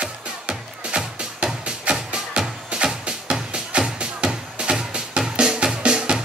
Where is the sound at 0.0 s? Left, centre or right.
Right.